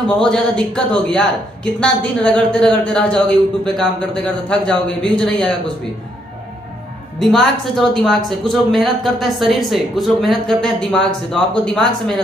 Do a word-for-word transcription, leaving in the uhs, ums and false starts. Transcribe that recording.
बहुत ज्यादा दिक्कत होगी यार। कितना दिन रगड़ते रगड़ते रह जाओगे, यूट्यूब पे काम करते करते थक जाओगे, व्यूज नहीं आएगा कुछ भी। दिमाग से चलो, दिमाग से। कुछ लोग मेहनत करते हैं शरीर से, कुछ लोग मेहनत करते हैं दिमाग से, तो आपको दिमाग से मेहनत।